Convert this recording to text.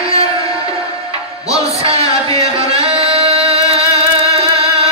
Bo'lsa beg'araz.